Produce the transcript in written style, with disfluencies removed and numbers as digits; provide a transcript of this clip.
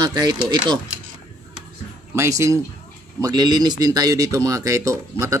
Kahito, ito. Maglilinis din tayo dito mga kahito.